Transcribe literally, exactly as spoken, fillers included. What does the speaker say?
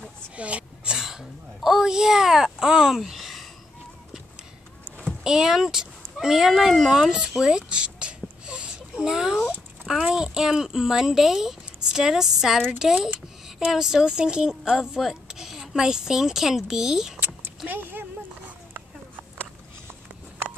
Let's go. Oh yeah, um, and me and my mom switched. Now I am Monday instead of Saturday, and I'm still thinking of what my thing can be. Mayhem Monday.